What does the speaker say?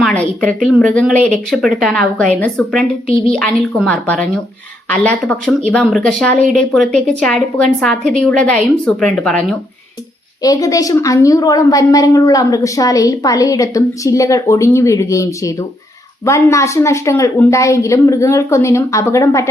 ഇത്തരത്തിൽ മൃഗങ്ങളെ രക്ഷപ്പെടുത്താനാവുക എന്ന് superintendent TV Anilkumar പറഞ്ഞു. അല്ലാത്തപക്ഷം ഇവ മൃഗശാലയുടെ പുറത്തേക്ക് ചാടിപ്പോകാൻ സാധ്യതയുള്ളതായും സൂപ്രണ്ട് പറഞ്ഞു. ഏകദേശം 500ഓളം വൻമരങ്ങളുള്ള മൃഗശാലയിൽ പലയിടത്തും ചില്ലകൾ ഒടിഞ്ഞു വീഴുകയും ചെയ്തു. വൻ നാശനഷ്ടങ്ങൾ ഉണ്ടായെങ്കിലും മൃഗങ്ങൾക്കൊന്നിനും അപകടം.